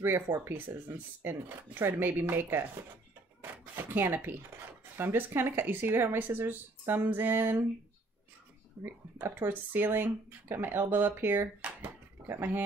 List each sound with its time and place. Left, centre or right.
0.0 s speech: right
3.7 s speech: right
8.8 s speech: right